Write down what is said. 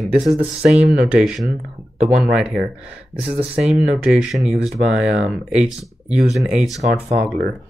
This is the same notation, the one right here. This is the same notation used by used in H. Scott Fogler.